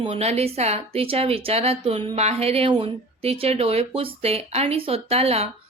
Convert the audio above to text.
Mona Lisa तिच्या विचारातून बाहेर येऊन तिचे डोळे पुसते आणि स्वतःला.